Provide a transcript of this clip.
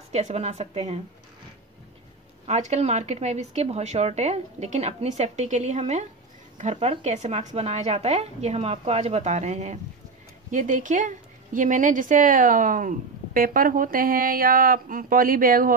कैसे बना सकते हैं। आजकल मार्केट में भी इसके बहुत शॉर्ट है, लेकिन अपनी सेफ्टी के लिए हमें घर पर कैसे मास्क बनाया जाता है ये हम आपको आज बता रहे हैं। ये देखिए, ये मैंने जिसे पेपर होते हैं या पॉली बैग।